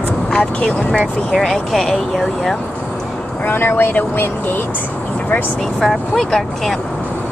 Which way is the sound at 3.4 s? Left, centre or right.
Left.